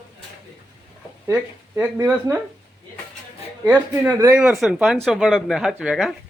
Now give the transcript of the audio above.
એક એક દિવસના એસટી ના ડ્રાઈવર છે ને 500 બળદ ને હાચવે કા?